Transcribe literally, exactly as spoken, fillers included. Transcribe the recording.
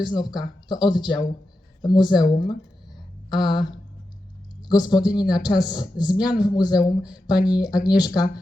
Znówka to oddział muzeum, a gospodyni na czas zmian w muzeum pani Agnieszka.